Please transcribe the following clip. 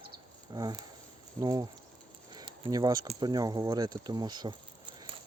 Ну, мені важко про нього говорити, тому що.